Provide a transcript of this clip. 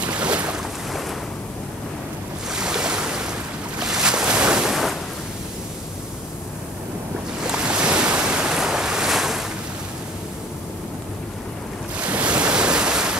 (no speech)